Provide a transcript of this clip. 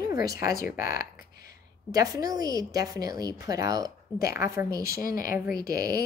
Universe has your back. Definitely, definitely put out the affirmation every day.